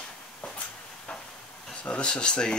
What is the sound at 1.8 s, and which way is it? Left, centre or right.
Speech, left.